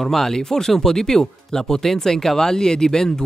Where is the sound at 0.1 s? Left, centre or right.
Centre.